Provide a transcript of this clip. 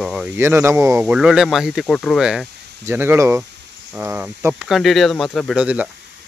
ಏನು ನಾವು ಒಳ್ಳೊಳ್ಳೆ ಮಾಹಿತಿ ಕೊಟ್ಟರೂ ಜನಗಳು ತಪ್ಪು ಕಂಡುಹಿಡಿಯೋದು ಮಾತ್ರ ಬಿಡೋದಿಲ್ಲ.